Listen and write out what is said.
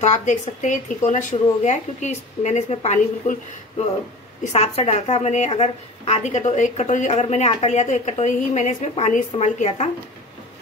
तो आप देख सकते हैं थिक होना शुरू हो गया है, क्योंकि मैंने इसमें पानी बिल्कुल हिसाब से डाला था। मैंने अगर आधी कटोरी, एक कटोरी अगर मैंने आटा लिया तो एक कटोरी ही मैंने इसमें पानी इस्तेमाल किया था।